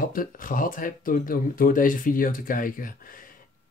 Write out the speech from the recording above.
gehad hebt door deze video te kijken.